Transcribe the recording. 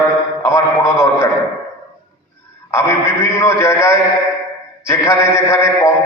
আমার কোনো দরকার নেই। আমি বিভিন্ন জায়গায় যেখানে যেখানে কম।